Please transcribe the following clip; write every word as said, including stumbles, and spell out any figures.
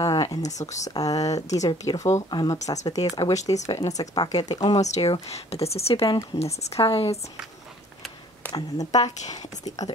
Uh, and this looks, uh, these are beautiful. I'm obsessed with these. I wish these fit in a six pocket. They almost do, but this is Soobin, and this is Kai's. And then the back is the other.